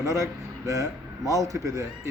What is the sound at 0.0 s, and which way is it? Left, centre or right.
A man's voice, right.